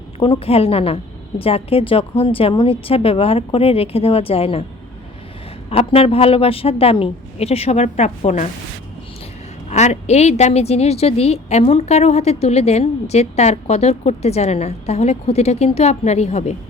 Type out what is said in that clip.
কোনো খেলনা না, যাকে যখন যেমন ইচ্ছা ব্যবহার করে রেখে দেওয়া যায় না। আপনার ভালোবাসা দামি, এটা সবার প্রাপ্য না। আর এই দামি জিনিস যদি এমন কারো হাতে তুলে দেন যে তার কদর করতে জানে না, তাহলে ক্ষতিটা কিন্তু আপনারই হবে।